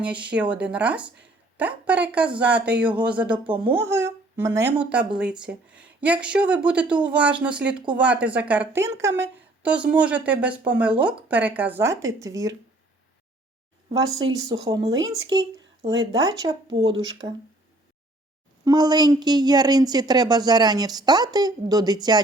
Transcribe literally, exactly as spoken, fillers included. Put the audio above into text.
Ще один раз та переказати його за допомогою мнемотаблиці. Якщо ви будете уважно слідкувати за картинками, то зможете без помилок переказати твір. Василь Сухомлинський «Ледача подушка». Маленькій Яринці треба зарані встати до дитячого.